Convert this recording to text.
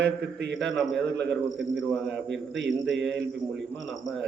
திருத்திக்கிட்டால் நம்ம எதிரில் இருக்கிறவங்க தெரிஞ்சிருவாங்க அப்படின்றது இந்த ஏஎல்பி மூலிமா நம்ம.